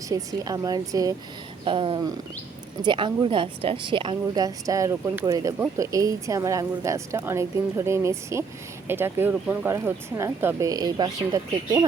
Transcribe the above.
এসেছি আমার যে আঙ্গুর গাছটা, সে আঙ্গুর গাছটা রোপণ করে দেব। তো এই যে আমার আঙ্গুর গাছটা অনেক দিন ধরে এনেছি, এটাকেও রোপণ করা হচ্ছে না, তবে এই বাসনটা থেকে।